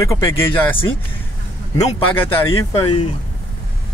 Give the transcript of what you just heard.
Que eu peguei já assim, não paga a tarifa e.